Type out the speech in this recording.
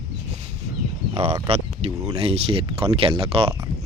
ก็อยู่ในเขตขอนแก่นแล้วก็